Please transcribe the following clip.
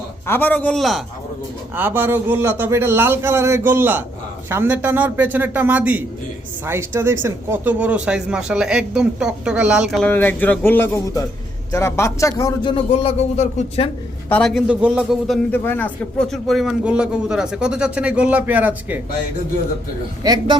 আবারও গোল্লা, আবারও গোল্লা, তবে এটা লাল কালারের গোল্লা। সামনেরটা নর, পেছনেরটা মাদি। সাইজটা দেখছেন কত বড় সাইজ মাশাআল্লাহ, একদম টকটকা লাল কালারের একজোড়া গোল্লা কবুতর। যারা বাচ্চা খাওয়ার জন্য গোল্লা কবুতর খুঁজছেন তারা কিন্তু গোল্লা কবুতর নিতে পারেন। আজকে প্রচুর পরিমাণ গোল্লা কবুতর আছে। কত চাচ্ছেন এই গোল্লা পেয়ার আজকে? ভাই এটা 2000 টাকা। একদম।